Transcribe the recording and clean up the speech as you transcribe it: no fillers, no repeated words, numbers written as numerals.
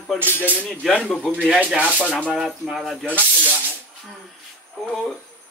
पर जो जननी जन्मभूमि है, जहाँ पर हमारा तुम्हारा जन्म हुआ है, वो।